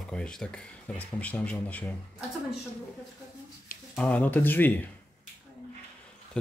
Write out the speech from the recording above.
Jeździ. Tak teraz pomyślałem, że ona się... A co będziesz robił u Piotrka z nią? A, no te drzwi. Te